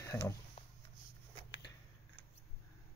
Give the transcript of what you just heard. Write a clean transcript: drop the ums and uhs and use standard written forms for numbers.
Hang on.